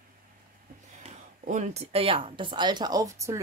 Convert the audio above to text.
Und ja, das Alte aufzulösen.